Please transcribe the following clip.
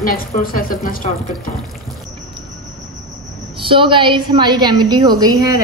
Next process अपना start करते हैं। सो गाइस, हमारी रेमेडी हो गई है।